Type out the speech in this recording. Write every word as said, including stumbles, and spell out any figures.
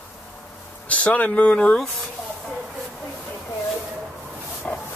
Sun and moon roof.